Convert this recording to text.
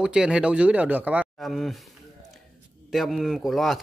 Đấu trên hay đấu dưới đều được các bác. Tem của loa.